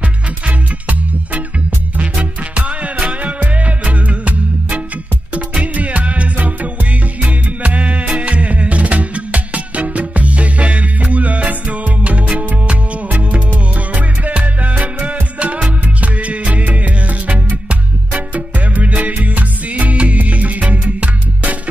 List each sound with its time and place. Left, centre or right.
0.5 s music: right
2.5 s music: right